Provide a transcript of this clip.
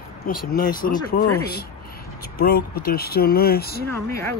There's some nice little pearls. Pretty. It's broke, but they're still nice. You know me, I